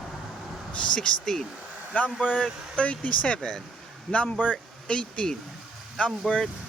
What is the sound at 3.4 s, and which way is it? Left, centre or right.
Speech, centre.